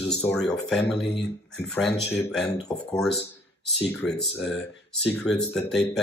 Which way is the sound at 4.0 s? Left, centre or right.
Centre.